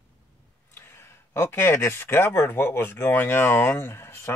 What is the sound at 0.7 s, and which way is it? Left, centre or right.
Speech, left.